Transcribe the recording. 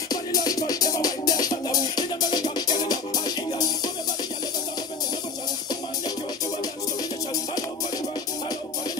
Body like cut, never wind them bottom. In America, Canada, and England. Move your body, girl, you better move it in the motion. Woman, you pure to a dance combination. All over the world, all over the